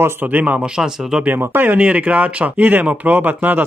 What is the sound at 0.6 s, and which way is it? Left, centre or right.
Speech, centre.